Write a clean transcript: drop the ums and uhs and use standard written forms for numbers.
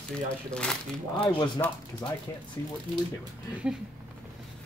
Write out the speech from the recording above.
See, I should always be watched. I was not, because I can't see what you were doing.